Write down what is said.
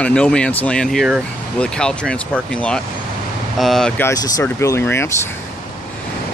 No man's land here with a Caltrans parking lot. Guys just started building ramps.